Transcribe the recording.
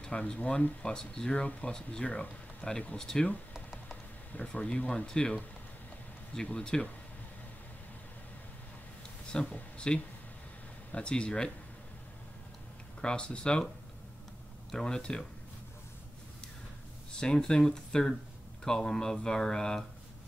Times 1 plus 0 plus 0. That equals 2. Therefore, U12 is equal to 2. Simple. See? That's easy, right? Cross this out, throw in a 2. Same thing with the third column of our